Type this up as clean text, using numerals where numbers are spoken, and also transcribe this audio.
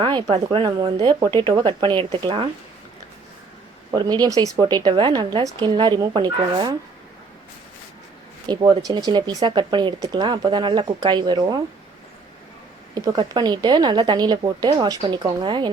இப்போ அதுக்குள்ளே நம்ம வந்து பொட்டேட்டோவை கட் பண்ணி எடுத்துக்கலாம். ஒரு மீடியம் சைஸ் பொட்டேட்டோவை நல்லா ஸ்கின்லாம் ரிமூவ் பண்ணிக்கோங்க. இப்போது அதை சின்ன சின்ன பீஸாக கட் பண்ணி எடுத்துக்கலாம். அப்போ தான் நல்லா குக் ஆகி வரும். இப்போ கட் பண்ணிவிட்டு நல்லா தண்ணியில் போட்டு வாஷ் பண்ணிக்கோங்க.